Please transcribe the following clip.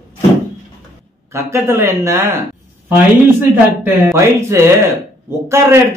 கக்கத்துல என்ன? Files doctor. Files உட்கார்ற.